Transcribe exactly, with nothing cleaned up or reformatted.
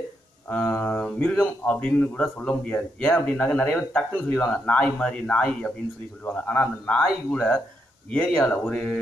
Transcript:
ஆஹ், மிருகம் அப்படின்னு கூட சொல்ல முடியாது. ஏன் அப்படின்னாக்க நிறைய பேர் டக்குன்னு சொல்லிடுவாங்க, நாய் மாதிரி நாய் அப்படின்னு சொல்லி சொல்லுவாங்க. ஆனால் அந்த நாய் கூட ஏரியாவில் ஒரு.